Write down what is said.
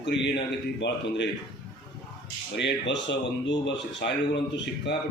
ಏನಾಗೈತಿ, ಭಾಳ ತೊಂದರೆ ಐತಿ. ಬರೀ ಬಸ್, ಒಂದು ಬಸ್, ಶಾಲೆಗಳಂತೂ ಸಿಕ್ಕಾಪಟ್ಟೆ.